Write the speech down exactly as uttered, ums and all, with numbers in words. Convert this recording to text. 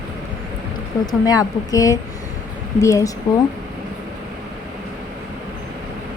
প্রথমে আব্বুকে দিয়ে আসবো।